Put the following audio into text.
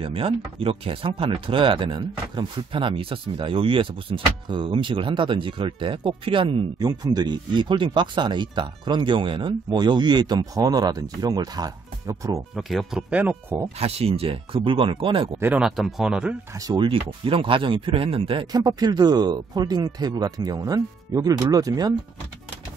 려면 이렇게 상판을 들어야 되는 그런 불편함이 있었습니다. 요 위에서 무슨 그 음식을 한다든지 그럴 때 꼭 필요한 용품들이 이 폴딩 박스 안에 있다. 그런 경우에는 뭐 요 위에 있던 버너라든지 이런 걸 다 옆으로 이렇게 옆으로 빼놓고 다시 이제 그 물건을 꺼내고 내려놨던 버너를 다시 올리고 이런 과정이 필요했는데, 캠퍼필드 폴딩 테이블 같은 경우는 여기를 눌러주면